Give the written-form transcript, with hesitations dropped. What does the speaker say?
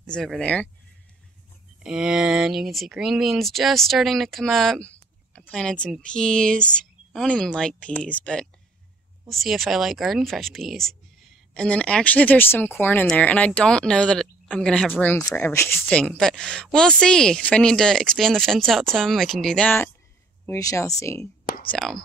Is over there. And you can see green beans just starting to come up. I planted some peas. I don't even like peas, but we'll see if I like garden fresh peas. And then actually there's some corn in there, and I don't know that I'm going to have room for everything, but we'll see. If I need to expand the fence out some, I can do that. We shall see. So.